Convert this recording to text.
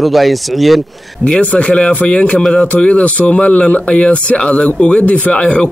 Ay ansixiyeen. Geesta kale, afhayeenka madaxtooyada Somaliland ayaa si adag uga difaacay.